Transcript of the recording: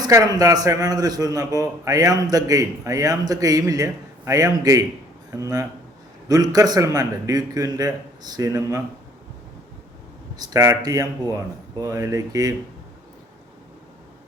നമസ്കാരം, ദാസേനാണ് തൃശ്ശൂരിൽ നിന്ന്. അപ്പോൾ I am the game, I am the game ഇല്ല, I am game എന്ന ദുൽഖർ സൽമാന്റെ ഡ്യൂക്യുവിന്റെ സിനിമ സ്റ്റാർട്ട് ചെയ്യാൻ പോവാണ്. അപ്പോൾ അതിലേക്ക്